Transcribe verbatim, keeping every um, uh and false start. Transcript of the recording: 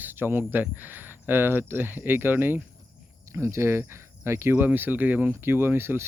চমক দেয়। হয়তো এই কারণেই যে কিউবা মিসাইলকে এবং কিউবা মিসাইল।